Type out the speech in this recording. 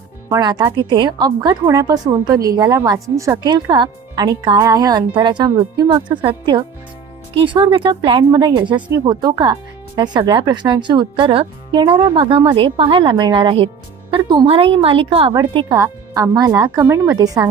पण आता तिथे अपघात होण्यापासून तो लीलाला वाचवू शकेल का? आणि काय आहे अंतराच्या मृत्यूमागचं सत्य? किशोर त्याच्या प्लॅनमध्ये यशस्वी होतो का? या सगळ्या प्रश्नांची उत्तरं येणाऱ्या भागामध्ये पाहायला मिळणार आहेत. तर तुम्हाला ही मालिका आवडते का? आम्हाला कमेंटमध्ये सांगा.